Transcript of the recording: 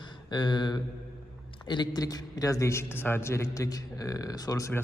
Elektrik biraz değişikti sadece. Elektrik sorusu biraz.